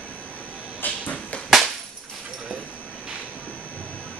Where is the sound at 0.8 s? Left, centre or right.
Left.